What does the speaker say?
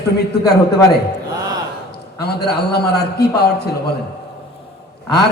মৃত্যুকার হতে পারে? আমাদের আল্লামার আর কি পাওয়ার ছিল বলেন? আর।